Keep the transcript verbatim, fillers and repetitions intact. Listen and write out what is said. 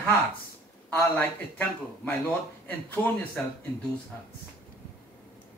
Hearts are like a temple, my Lord, enthrone yourself in those hearts.